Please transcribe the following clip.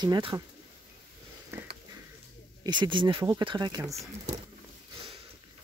Et c'est 19,95 €.